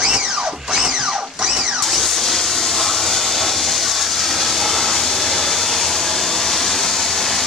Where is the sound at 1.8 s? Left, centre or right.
Centre.